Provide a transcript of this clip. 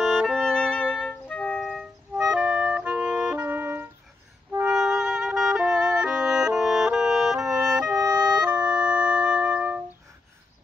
(no speech)